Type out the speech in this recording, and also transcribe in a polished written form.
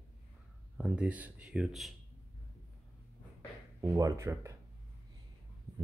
And this huge wardrobe.